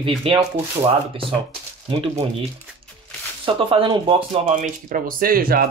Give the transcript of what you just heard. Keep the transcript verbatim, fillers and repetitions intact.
Vem bem acolchoado, pessoal. Muito bonito. Só tô fazendo um box novamente aqui pra vocês. Eu já